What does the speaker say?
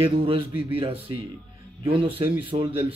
Qué duro es vivir así. Yo no sé mi sol del